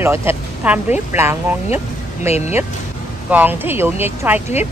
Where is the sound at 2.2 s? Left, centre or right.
Centre.